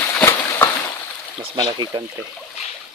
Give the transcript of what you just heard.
Mas malaki konti.